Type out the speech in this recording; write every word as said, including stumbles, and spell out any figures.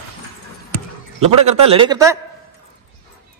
लफड़े करता है, लड़े करता है।